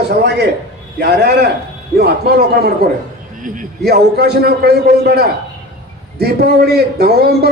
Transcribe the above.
ಸಲುವಾಗಿ ಯಾರ್ಯಾರ ನೀವು ಆತ್ಮಾವಲೋಕನ ಮಾಡ್ಕೋರಿ. ಈ ಅವಕಾಶ ನಾವು ಕಳೆದುಕೊಳ್ಳೋದು ಬೇಡ. ದೀಪಾವಳಿ ನವೆಂಬರ್.